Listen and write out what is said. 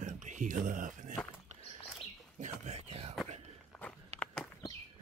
Have to heal up and then come back out.